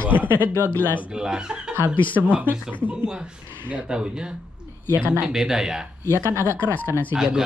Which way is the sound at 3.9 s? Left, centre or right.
Right.